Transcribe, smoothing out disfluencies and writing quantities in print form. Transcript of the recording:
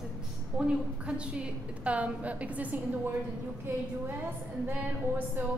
Only country existing in the world in UK, US, and then also.